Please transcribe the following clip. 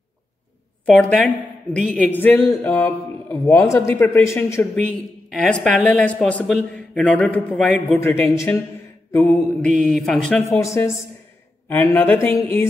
For that, the axial walls of the preparation should be as parallel as possible in order to provide good retention to the functional forces. And another thing is